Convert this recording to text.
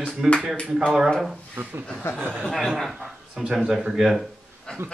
Just moved here from Colorado. Sometimes I forget.